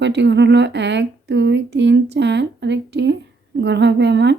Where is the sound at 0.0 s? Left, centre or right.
Right.